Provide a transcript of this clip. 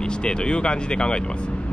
にしてという感じで考えてます。